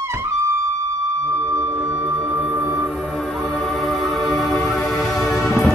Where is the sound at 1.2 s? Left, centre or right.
Right; by 3.2 s centre.